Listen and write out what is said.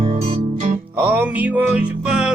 O miłość.